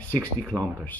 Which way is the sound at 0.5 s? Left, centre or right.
Right.